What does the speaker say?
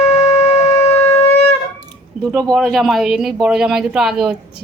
দুটো বড় জামাই, ওই জন্যই বড় জামাই দুটো আগে হচ্ছে।